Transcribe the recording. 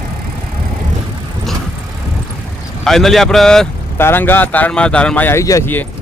Finally આપણે તારંગા તારણમાર તારણમાં આવી ગયા છીએ.